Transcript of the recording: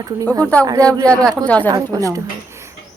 ওখানটা আর এখন যাওয়া যাবে, তুমি নাও। কষ্ট হয়।